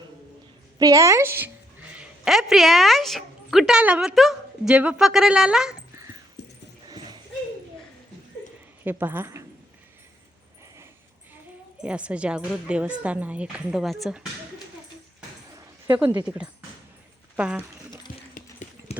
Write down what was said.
प्रियांश, ए प्रियांश, कुठं आला मग तू? जय बाप्पा करायला आला? हे पहा, हे असं जागृत देवस्थान आहे खंडोबाचं. फेकून दे तिकडं. पहा.